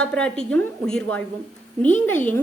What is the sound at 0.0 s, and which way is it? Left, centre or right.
A woman's voice, centre.